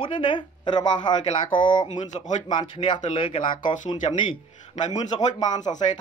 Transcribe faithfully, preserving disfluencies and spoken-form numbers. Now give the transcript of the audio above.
ណារបស់កីឡាករមឿនសុខហុចបានឈ្នះទៅលើកីឡាករសួនចានី ដែលមឿនសុខហុចបានសរសេរ។